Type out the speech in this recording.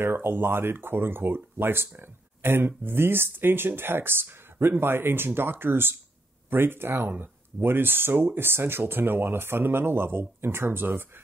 Their allotted quote-unquote lifespan. And these ancient texts written by ancient doctors break down what is so essential to know on a fundamental level in terms of